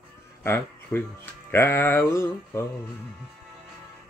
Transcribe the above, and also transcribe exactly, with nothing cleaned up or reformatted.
I swear sky will fall.